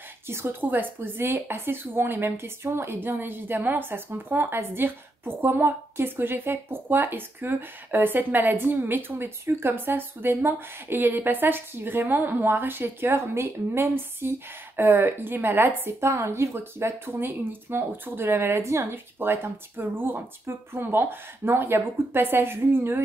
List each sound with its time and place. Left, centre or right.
0.3 s speech: right